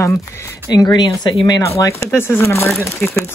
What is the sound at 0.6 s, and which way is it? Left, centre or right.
Speech, left.